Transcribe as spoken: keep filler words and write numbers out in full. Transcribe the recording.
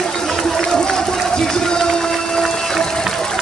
韩国的获得请。